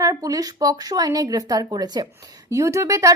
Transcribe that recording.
Police POCSO আইনে গ্রেফতার করেছে। ইউটিউবে তার